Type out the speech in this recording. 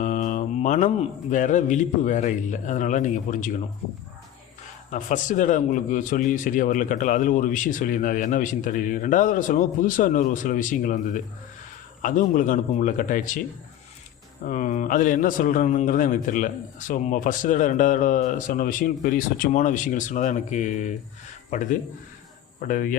மனம் வேறு, விழிப்பு வேறு இல்லை. அதனால் நீங்கள் புரிஞ்சுக்கணும். நான் ஃபஸ்ட்டு தடவை உங்களுக்கு சொல்லி சரியாக வரல கட்டல, அதில் ஒரு விஷயம் சொல்லியிருந்தேன், அது என்ன விஷயம் தெரியல. ரெண்டாவது தடவை சொல்லும்போது புதுசாக இன்னொரு சில விஷயங்கள் வந்தது, அதுவும் உங்களுக்கு அனுப்ப முடியல, கட்டாயிடுச்சு. அதில் என்ன சொல்கிறேனுங்கிறது எனக்கு தெரியல. ஸோ ஃபஸ்ட்டு தடவை ரெண்டாவது தடவை சொன்ன விஷயம் பெரிய சுட்சமான விஷயங்கள் சொன்னதாக எனக்கு படுது. பட்.